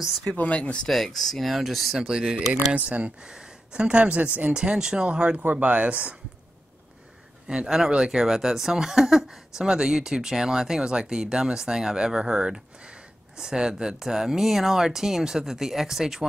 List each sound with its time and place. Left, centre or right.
0.4 s speech: left
0.8 s speech: centre
2.0 s speech: centre
3.3 s speech: centre
4.6 s speech: centre
5.4 s speech: right
7.4 s speech: centre